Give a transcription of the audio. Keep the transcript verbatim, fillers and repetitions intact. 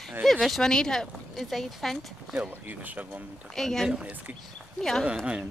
Hűvös van itt, ez itt fent. Jó, hűvösebb van, mint a Igen. De jól néz ki. Ja. Olyan, olyan.